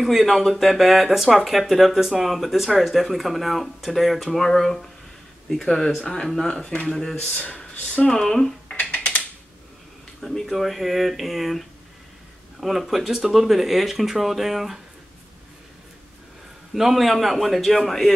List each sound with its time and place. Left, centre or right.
0.0 s speech: centre
7.5 s a sound: left
8.2 s speech: centre
10.4 s speech: centre
16.7 s speech: centre